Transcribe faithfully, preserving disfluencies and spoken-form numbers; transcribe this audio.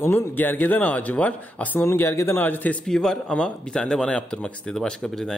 Onun gergedan ağacı var. Aslında onun gergedan ağacı tespihi var ama bir tane de bana yaptırmak istedi. Başka birinden.